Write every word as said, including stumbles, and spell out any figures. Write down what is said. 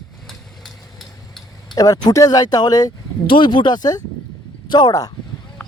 এবার ফুটে যায় তাহলে দুই ফুট আছে চওড়া।